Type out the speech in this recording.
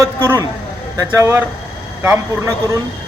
करून त्याच्यावर काम पूर्ण करून.